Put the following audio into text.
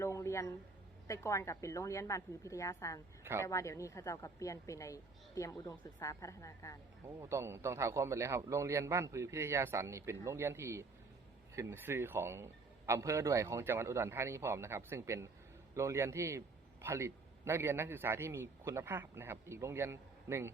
โรงเรียนแต่ก่อนกับเป็นโรงเรียนบ้านผือพิทยาสรร ครับ แต่ว่าเดี๋ยวนี้เขาเจ้าก็เปลี่ยนเป็นในเตรียมอุดมศึกษาพัฒนาการ โอ้ต้องถามความไปเลยครับ โรงเรียนบ้านผือพิทยาสรรค์นี่เป็นโรงเรียนที่ ขึ้นชื่อของอำเภอด้วยของจังหวัดอุดรธานีพร้อมนะครับ ซึ่งเป็นโรงเรียนที่ผลิตนักเรียนนักศึกษาที่มีคุณภาพนะครับ อีกโรงเรียนหนึ่ง